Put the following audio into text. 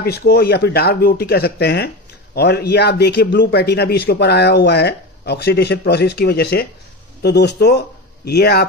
इसको, या फिर डार्क ब्यूटी कह सकते हैं। और ये आप देखिए ब्लू पैटीना भी इसके ऊपर आया हुआ है ऑक्सीडेशन प्रोसेस की वजह से। तो दोस्तों ये आप।